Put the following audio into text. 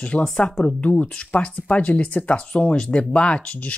Lançar produtos, participar de licitações, debates,